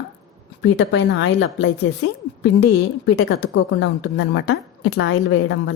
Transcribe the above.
పీట పైన oil apply చేసి పిండి పీటకు అతుక్కోకుండా ఉంటుందన్నమాట ఇట్లా ఆయిల్ వేయడం వల్ల.